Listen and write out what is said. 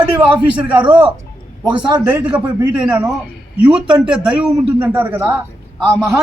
RDO officer గారు ఒకసారి డైరెక్ట్గా పోయి మీట్ అయినాను. యూత్ అంటే దైవం ఉంటుంది అంటారు కదా, ఆ మహా.